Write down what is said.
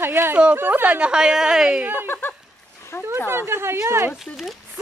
早い。そう、お父さんが早い。お父さんが早い。どうする？